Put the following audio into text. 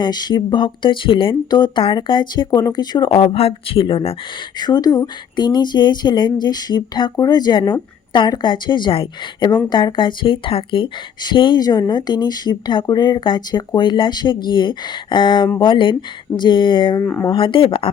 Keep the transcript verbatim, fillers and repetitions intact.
শিব ভক্ত ছিলেন, তো তার কাছে কোনো কিছুর অভাব ছিল না। শুধু তিনি চেয়েছিলেন যে শিব ঠাকুরও যেন তার কাছে যায় এবং তার কাছেই থাকে। সেই জন্য তিনি শিব ঠাকুরের কাছে কৈলাসে গিয়ে বলেন যে, মহাদেব।